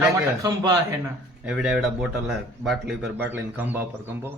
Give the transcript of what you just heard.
ખંભા હે ના. એવડા એવડા બોટલ હે, બાટલી પર બાટલી ને ખંભા પર ખંભો.